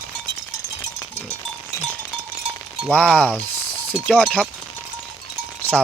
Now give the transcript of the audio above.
ว้าว สุดยอดครับ